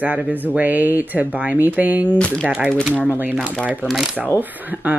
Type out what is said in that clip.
Out of his way to buy me things that I would normally not buy for myself.